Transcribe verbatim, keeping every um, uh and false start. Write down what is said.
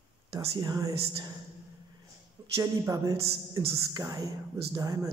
Das hier heißt Jelly Bubbles in the Sky with Diamonds.